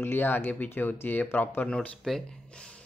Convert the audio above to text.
उंगलियां आगे पीछे होती है प्रॉपर नोट्स पे।